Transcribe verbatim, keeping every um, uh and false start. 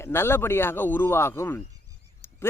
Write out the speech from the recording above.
நல்லபடியாக உருவாகும்.